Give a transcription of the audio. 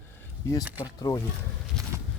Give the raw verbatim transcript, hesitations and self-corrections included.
Є парктронік.